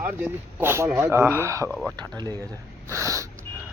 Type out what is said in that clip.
আর যদি কপাল হয়। বাবা, ঠান্ডা লেগে গেছে।